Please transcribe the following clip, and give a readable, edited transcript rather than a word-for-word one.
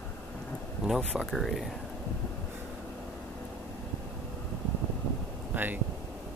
No fuckery. I.